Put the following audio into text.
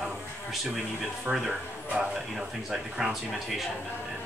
Pursuing even further, things like the crown cementation and